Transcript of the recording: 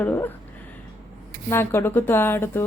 నా కొడుకుతో ఆడుతూ.